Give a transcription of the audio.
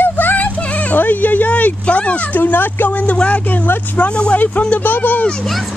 Wagon! Ay, ay, ay, Bubbles, do not go in the wagon. Let's run away from the bubbles. Yes.